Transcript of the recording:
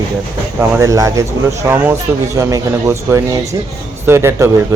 তো আমাদের লাগেজগুলো সমস্ত কিছু আমি এখানে গোছ করে নিয়েছি, সোয়েটারটাও বের করে।